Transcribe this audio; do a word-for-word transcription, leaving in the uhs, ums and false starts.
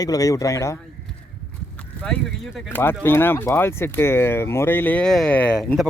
கைக்குள்ள கை விட்றாங்கடா. பார்த்தீங்கன்னா பால் செட்டு முறையிலேயே இந்த பக்கம்.